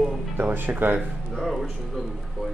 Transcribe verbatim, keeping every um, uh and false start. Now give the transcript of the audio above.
Да вообще кайф. Да, очень удобно.